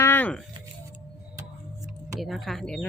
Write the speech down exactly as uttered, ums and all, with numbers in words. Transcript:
าง เดี๋ยวนะคะ เดี๋ยวนะ